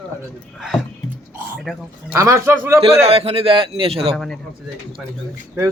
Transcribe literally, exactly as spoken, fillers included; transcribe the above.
আমার শ্বশুর তেলে দাও, এখনই দেয়, নিয়ে এসে দাও।